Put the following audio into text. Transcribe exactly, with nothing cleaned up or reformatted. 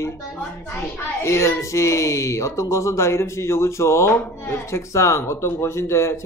이름씨. 어떤 것은 다 이름씨죠, 그쵸? 네. 그래서 책상 어떤 것인데.